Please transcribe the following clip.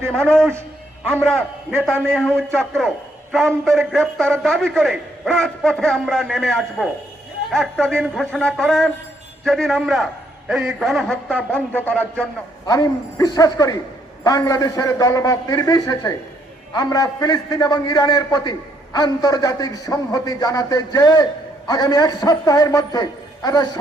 মানুষ, আমরা নেতানিয়াহু চক্র ট্রাম্পের গ্রেপ্তার দাবি করে রাজপথে আমরা নেমে আসব। একটা দিন ঘোষণা করেন যেদিন আমরা এই গণহত্যা বন্ধ করার জন্য। আমি বিশ্বাস করি বাংলাদেশের দলমত নির্বিশেষে আমরা ফিলিস্তিন এবং ইরানের প্রতি আন্তর্জাতিক সংহতি জানাতে যে আগামী এক সপ্তাহের মধ্যে একটা।